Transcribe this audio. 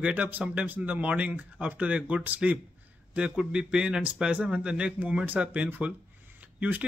Get up sometimes in the morning after a good sleep, there could be pain and spasm and the neck movements are painful. Usually.